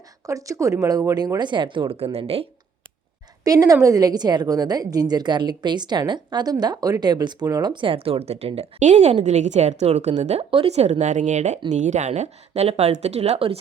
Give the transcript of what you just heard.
കുറച്ച് കുരുമുളക് പൊടിയും കൂടെ ചേർത്ത് കൊടുക്കുന്നുണ്ട്. പിന്നെ നമ്മൾ ഇതിലേക്ക് ചേർക്കുന്നത് ginger garlic paste ആണ്. അതും ദാ 1 ടേബിൾ സ്പൂണോളം ചേർത്ത് കൊടുത്തിട്ടുണ്ട്. ഇനി ഞാനിതിലേക്ക് ചേർത്ത് കൊടുക്കുന്നത് ഒരു ചെറുനാരങ്ങയുടെ നീരാണ്. നല്ല പഴുത്തിട്ടുള്ള ഒരു